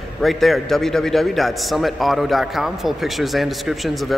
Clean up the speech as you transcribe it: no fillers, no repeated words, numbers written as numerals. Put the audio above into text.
Right there, www.summitauto.com, full pictures and descriptions of